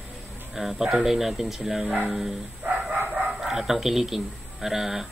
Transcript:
Patuloy natin silang tangkilikin para